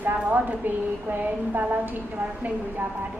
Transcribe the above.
ကတော့တပေခွဲနီးပါးလောက်ထိကျမတို့နှိပ်လို့ရပါတယ်။